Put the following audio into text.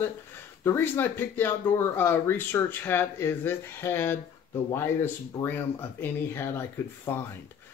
The reason I picked the Outdoor Research hat is it had the widest brim of any hat I could find.